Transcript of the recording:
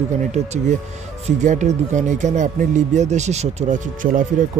দোকান, এটা হচ্ছে গিয়ে সিগারেটের দোকান। এখানে আপনি লিবিয়া দেশে সচরাচর চলাফেরা।